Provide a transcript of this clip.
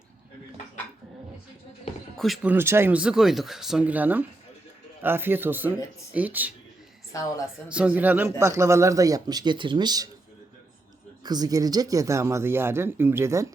Kuşburnu çayımızı koyduk Songül Hanım. Afiyet olsun. Evet. İç. Sağ olasın. Songül Hanım baklavaları da yapmış, getirmiş. Kızı gelecek ya, damadı yarın Ümre'den.